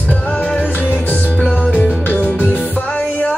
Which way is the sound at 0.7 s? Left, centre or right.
Left.